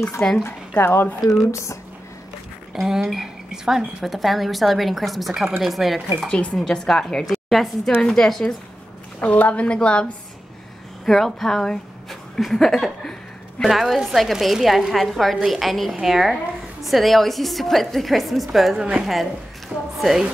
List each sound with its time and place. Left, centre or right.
0.4 s speech: left
1.2 s speech: centre
1.5 s speech: left
2.7 s speech: centre
6.5 s speech: centre
7.2 s a woman's voice: centre
9.2 s a woman's voice: left
11.1 s speech: centre
18.8 s speech: centre